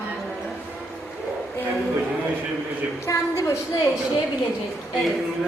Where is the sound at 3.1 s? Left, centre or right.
Left.